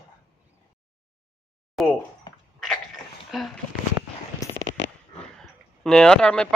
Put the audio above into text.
ને અટાણમાં.